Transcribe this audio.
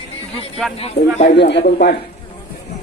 เบิ่งไปเรื่องครับเบิ่งไป